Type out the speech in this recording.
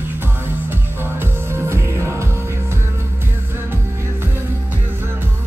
Ich weiß, ich weiß, wir sind, wir sind, wir sind, wir sind.